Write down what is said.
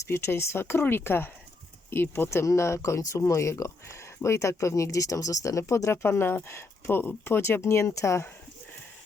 Bezpieczeństwa królika i potem na końcu mojego, bo i tak pewnie gdzieś tam zostanę podrapana, podziabnięta.